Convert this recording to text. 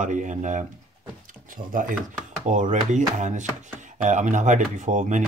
And so that is already, and it's I mean, I've had it before many